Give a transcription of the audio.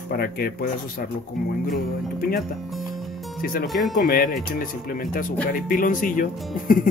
Para que puedas usarlo como engrudo en tu piñata. Si se lo quieren comer, échenle simplemente azúcar y piloncillo.